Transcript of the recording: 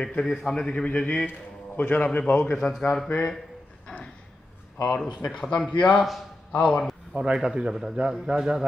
देखते रहिए, सामने देखिए विजय जी, खुश और अपने बहू के संस्कार पे, और उसने ख़त्म किया। आओ और राइट आती जा बेटा, जा जा जा।